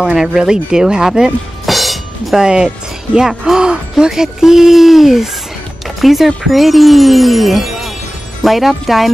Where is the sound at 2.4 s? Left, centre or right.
Right.